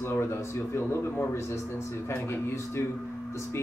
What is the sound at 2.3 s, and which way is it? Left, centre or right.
Speech, left.